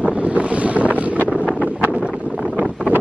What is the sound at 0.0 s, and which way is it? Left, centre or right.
Wind noise, right.